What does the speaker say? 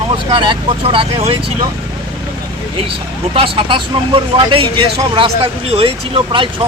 সংস্কার এক বছর আগে হয়েছিল। এই গোটা 27 নম্বর ওয়ার্ডেই যেসব রাস্তাগুলি হয়েছিল প্রায় 6